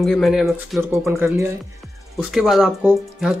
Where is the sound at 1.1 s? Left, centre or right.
Centre.